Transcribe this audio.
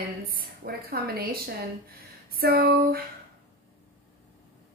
What a combination. So